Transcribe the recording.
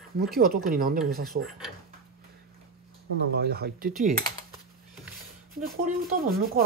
向きは特に何でも良さそう。こんなんが間入ってて。で、これを多分抜か